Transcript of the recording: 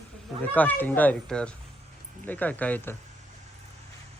Casting director, लय काय काय येतं.